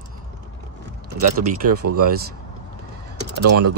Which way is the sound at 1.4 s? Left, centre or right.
Right.